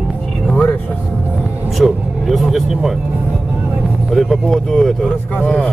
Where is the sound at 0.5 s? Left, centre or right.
Left.